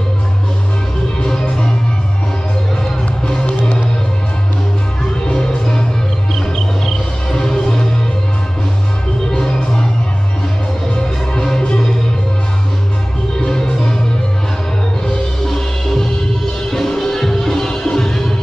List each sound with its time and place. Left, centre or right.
1.2 s music: centre
5.2 s music: centre
7.2 s music: centre
9.3 s music: centre
11.3 s music: centre
13.4 s music: centre
15.4 s music: centre